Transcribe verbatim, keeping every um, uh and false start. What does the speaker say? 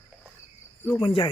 ลูกมันใหญ่